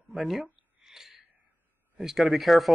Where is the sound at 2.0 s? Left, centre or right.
Centre.